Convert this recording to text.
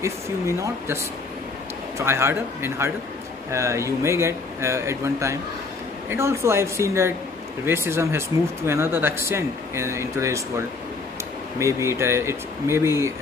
If you may not, just try harder and harder. You may get at one time. And also I have seen that racism has moved to another extent in today's world. Maybe